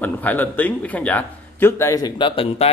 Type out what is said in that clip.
Mình phải lên tiếng với khán giả. Trước đây thì cũng đã từng tay.